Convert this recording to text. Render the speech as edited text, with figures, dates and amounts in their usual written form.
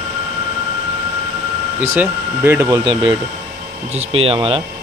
इसे बेड बोलते हैं, बेड जिस पे ये हमारा।